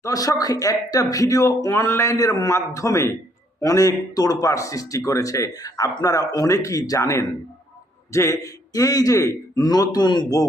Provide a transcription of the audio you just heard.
দর্শক, একটা ভিডিও অনলাইনের মাধ্যমে অনেক তোড়পাড় সৃষ্টি করেছে। আপনারা অনেকেই জানেন যে এই যে নতুন বউ।